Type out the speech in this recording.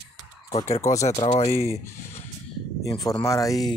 Cualquier cosa de trabajo ahí, informar ahí.